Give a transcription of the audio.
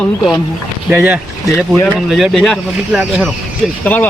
શું કરવાનું? બે જા, બે જા, પોલીસ સ્ટેશન લઈ જા, બે જા. બીક લાગે હેરો. તમારું.